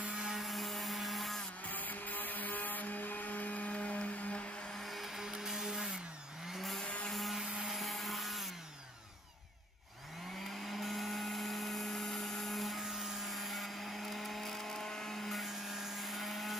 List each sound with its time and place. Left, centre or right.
0.1 s blender: centre
0.4 s blender: centre
1.7 s blender: left
4.7 s blender: centre
6.5 s a sound: centre
7.1 s blender: centre
7.6 s wood: centre
10.6 s dental drill: centre